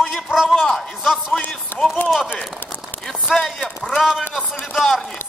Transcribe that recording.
Свої права і за свої свободи. І це є правильна солідарність.